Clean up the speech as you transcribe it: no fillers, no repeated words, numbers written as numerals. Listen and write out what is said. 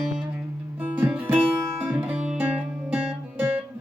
(no speech)